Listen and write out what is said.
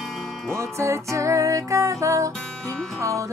我在这儿感到挺好的。